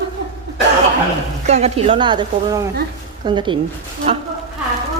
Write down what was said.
เครื่องกระถินแล้วน่าจะครบแล้วไงเครื่องกระถินอ่ะ ขาก็